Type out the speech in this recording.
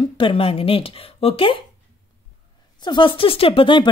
Permanganate. Okay, so first ஸ்டெப்பை தான் இப்போ.